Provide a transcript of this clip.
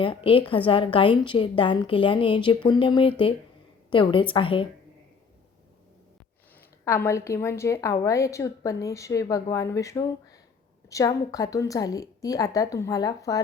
1000 गायींचे दान केल्याने जे पुण्य मिळते तेवढेच आहे. आमलकी म्हणजे आवळा याची उत्पत्ती श्री भगवान विष्णूच्या मुखातून झाली. ती आता तुम्हाला फार.